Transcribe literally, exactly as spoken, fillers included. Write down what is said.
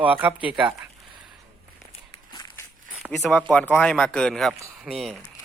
ออกครับเกะกะ วิศวกรก็ให้มาเกินครับ นี่